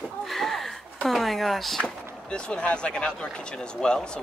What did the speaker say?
Oh my gosh. This one has like an outdoor kitchen as well, so.